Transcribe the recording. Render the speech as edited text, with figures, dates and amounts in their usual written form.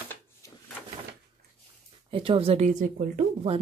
H of z is equal to 1.